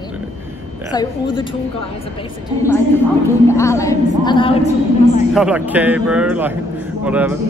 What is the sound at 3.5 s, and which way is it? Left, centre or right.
A woman's voice, centre.